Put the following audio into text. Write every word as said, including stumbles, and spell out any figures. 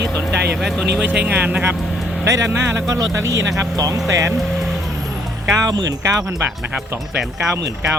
ที่สนใจอยากได้ตัวนี้ไว้ใช้งานนะครับ ได้ด้านหน้าแล้วก็โรตารี่นะครับสองแสน เก้าหมื่นเก้าพัน บาทนะครับสองแสนเก้าหมื่นเก้า